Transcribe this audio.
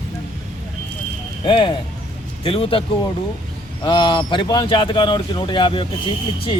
తెలుగు తక్కువోడు, పరిపాలన చేతకానోడికి 151 సీట్లు ఇచ్చి.